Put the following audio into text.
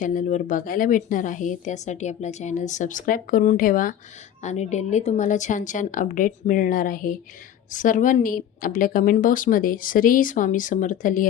चॅनलवर बघायला भेटणार आहे. त्यासाठी आपला चॅनल सबस्क्राईब करून ठेवा आणि डेली तुम्हाला छान छान अपडेट मिळणार आहे. सर्वांनी आपल्या कमेंट बॉक्समध्ये श्री स्वामी समर्थ लिहा.